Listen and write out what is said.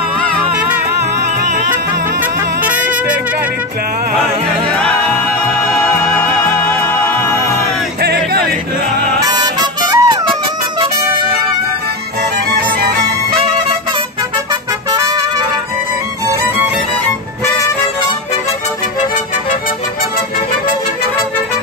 Tecalitlán. Ay, ay, ay, Tecalitlán.